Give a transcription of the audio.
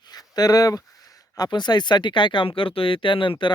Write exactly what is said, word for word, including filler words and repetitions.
तर आपण साईजसाठी काय काम करतोय, त्यानंतर.